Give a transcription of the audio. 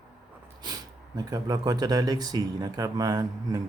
นะครับเราก็จะได้เลข 4 นะครับมา 1